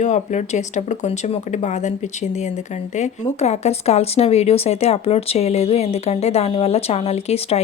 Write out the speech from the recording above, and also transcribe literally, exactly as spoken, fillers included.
Upload చేసేటప్పుడు కొంచెం ఒకటి బాధ అనిపించింది, ఎందుకంటే మేము క్రాకర్స్ కాల్చిన వీడియోస్ అయితే అప్లోడ్ చేయలేదు, ఎందుకంటే దానివల్ల ఛానల్కి స్ట్రైక్.